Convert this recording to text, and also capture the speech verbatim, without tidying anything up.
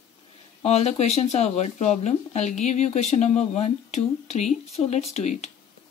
All the questions are word problem. I'll give you question number one, two, three. So let's do it.